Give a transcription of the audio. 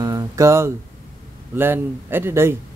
cơ lên SSD.